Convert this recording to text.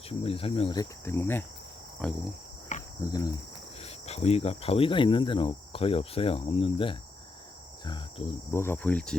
충분히 설명을 했기 때문에, 아이고, 여기는 바위가 있는 데는 거의 없어요. 없는데, 자, 또 뭐가 보일지.